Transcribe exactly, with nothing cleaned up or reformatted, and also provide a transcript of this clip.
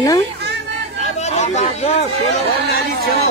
होइन।